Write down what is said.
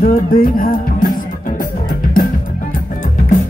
The big house.